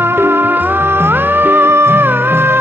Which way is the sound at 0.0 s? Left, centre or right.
Right.